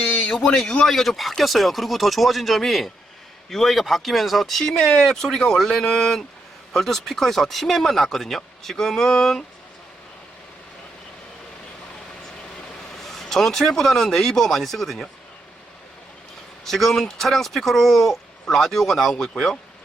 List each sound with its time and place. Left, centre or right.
0.0 s a sound: left
0.3 s speech: centre
13.0 s speech: centre
16.6 s speech: centre